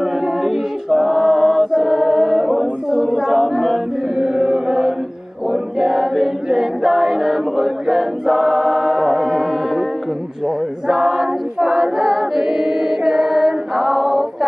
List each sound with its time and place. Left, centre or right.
0.0 s a capella: centre
1.7 s chant: centre
3.0 s a sound: centre
3.3 s singing: centre
4.2 s chant: right
5.5 s choir: centre
10.9 s choir: centre